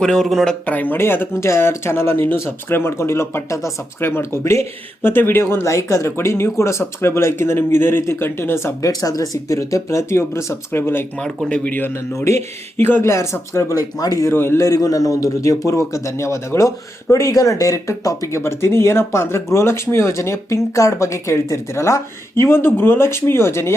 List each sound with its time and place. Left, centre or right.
0.0 s speech: centre
0.6 s speech: left
8.8 s a man's voice: left
11.4 s speech: centre
12.1 s a man's voice: left
12.7 s speech: left
13.1 s a man's voice: left
14.0 s speech: left
14.3 s speech: left
14.6 s a man's voice: left
18.3 s speech: left